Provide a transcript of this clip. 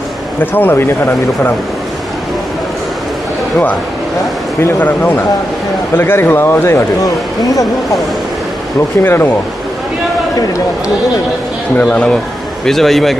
ओमफ्राय टाउना बेनो खादां, बेल' खादां नङा, बेनो खादां टाउना। होमबालाय गारिखौ लामाबो जायो माथो। ब्लग केमेरा दङ, केमेरा लानांगौ। बे जाबाय।